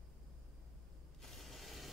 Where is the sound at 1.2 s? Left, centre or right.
Centre.